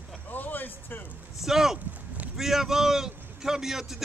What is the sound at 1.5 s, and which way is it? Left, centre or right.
A man's voice, centre.